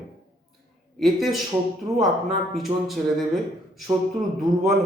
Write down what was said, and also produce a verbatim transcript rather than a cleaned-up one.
এতে শত্রু আপনার পিছন ছেড়ে দেবে, শত্রু দুর্বল।